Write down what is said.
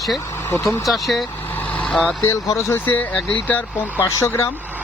প্রথম চাষে তেল খরচ হয়েছে 1 লিটার 500 গ্রাম।